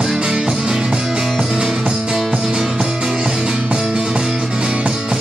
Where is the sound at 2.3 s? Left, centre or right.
Right.